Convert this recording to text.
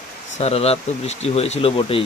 সারা রাত তো বৃষ্টি হয়েছিল বটেই।